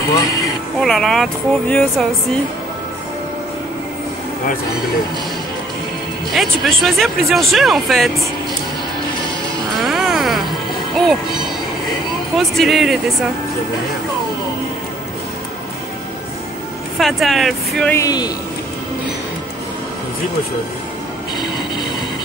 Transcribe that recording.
Oh là là, trop vieux ça aussi. Ah, c'est anglais. Eh, tu peux choisir plusieurs jeux en fait. Ah. Oh, trop stylé les dessins. Japonais. Fatal Fury. Ici, moi, choisis.